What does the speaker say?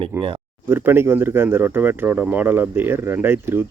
பண்ணிக்கோங்க. விற்பனைக்கு வந்திருக்க இந்த ரொட்டவேட்டரோட model of the year 2020.